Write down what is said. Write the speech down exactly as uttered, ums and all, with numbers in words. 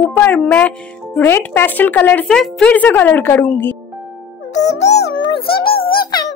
ऊपर मैं red pastel colour से फिर से कलर करूंगी। दीदी मुझे भी ये।